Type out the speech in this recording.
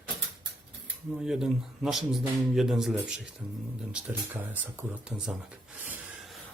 No jeden, naszym zdaniem jeden z lepszych, ten 4KS akurat ten zamek.